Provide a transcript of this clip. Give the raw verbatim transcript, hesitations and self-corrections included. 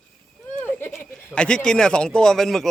ไอ้ที่กินเนี่ยสองตัวเป็นหมึก